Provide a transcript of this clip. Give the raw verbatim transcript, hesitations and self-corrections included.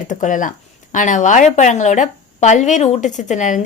எடுத்துக்கொள்ளலாம். ஆனால் வாழைப்பழங்களோட பல்வேறு ஊட்டச்சத்து நிறைஞ்ச.